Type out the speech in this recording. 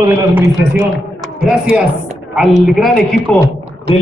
De la administración. Gracias al gran equipo.